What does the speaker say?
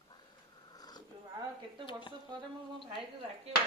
କେତେ ବର୍ଷ ପରେ ମୁଁ ମୋ ଭାଇକୁ ରାକ୍ଷୀ।